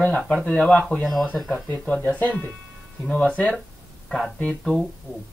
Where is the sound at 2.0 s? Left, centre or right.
Left.